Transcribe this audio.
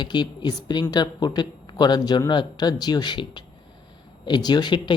কি স্প্রিংটা প্রোটেক্ট করার জন্য একটা জিও শিট। এই জিও শিটটা।